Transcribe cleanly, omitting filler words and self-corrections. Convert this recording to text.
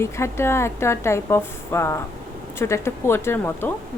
লেখাটা একটা type of ছোট একটা কোটের মতো।